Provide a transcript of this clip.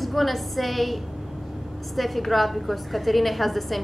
Gonna say Steffi Graf because Kateryna has the same